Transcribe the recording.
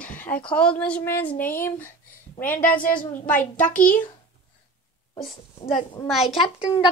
I called Mr. Man's name, ran downstairs with my ducky, with my Captain.